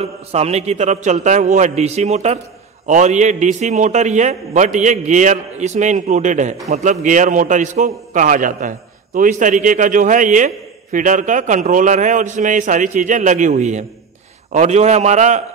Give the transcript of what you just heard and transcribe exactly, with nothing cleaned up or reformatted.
सामने की तरफ चलता है वो है डीसी मोटर, और ये डीसी मोटर ही है बट ये गियर इसमें इंक्लूडेड है, मतलब गियर मोटर इसको कहा जाता है। तो इस तरीके का जो है ये फीडर का कंट्रोलर है और इसमें ये सारी चीज़ें लगी हुई है। और जो है हमारा।